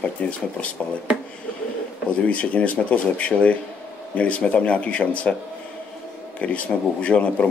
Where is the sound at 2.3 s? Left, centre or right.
Left.